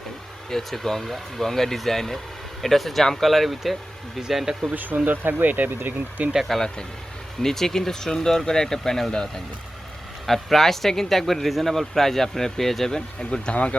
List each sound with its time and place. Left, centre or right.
0.5 s speech: centre
4.7 s speech: right
6.5 s speech: centre